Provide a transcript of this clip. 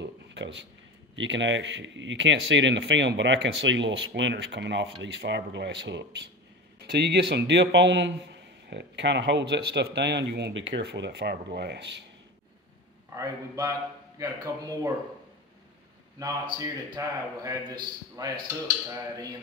Because you can actually, you can't see it in the film, but I can see little splinters coming off of these fiberglass hooks. Till you get some dip on them, it kind of holds that stuff down. You want to be careful with that fiberglass. All right, we about got a couple more knots here to tie. We'll have this last hook tied in.